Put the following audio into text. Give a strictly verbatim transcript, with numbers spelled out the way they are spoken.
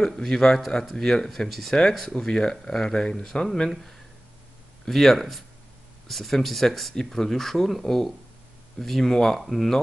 Vi vet at vi er femtiseks, og vi er rein og sånn, men vi er femtiseks i produksjon, og vi må ha nok.